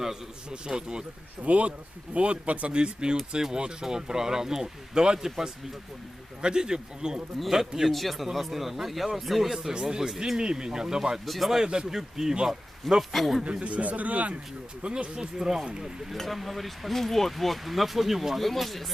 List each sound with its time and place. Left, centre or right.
0.5 s a man's voice: centre
1.5 s a man's voice: right; by 7.2 s centre
7.9 s speech: centre
9.6 s speech: centre
11.6 s a man's voice: centre
13.4 s speech: right
14.8 s a man's voice: right
15.4 s a man's voice: centre
16.1 s speech: centre